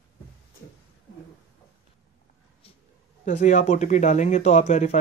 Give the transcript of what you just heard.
जैसे ही आप OTP डालेंगे तो आप वेरीफाई।